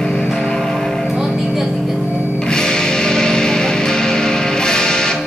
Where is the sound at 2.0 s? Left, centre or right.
Right.